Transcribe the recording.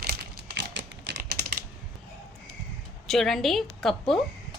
చూడండి, కప్పు.